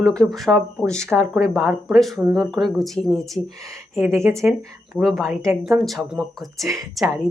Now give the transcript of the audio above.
সব পরিষ্কার করে বার করে সুন্দর করে গুছিয়ে নিয়েছি। এই দেখেছেন, পুরো বাড়িটা একদম ঝকমক করছে।